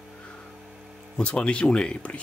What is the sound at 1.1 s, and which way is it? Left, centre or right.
Speech, centre.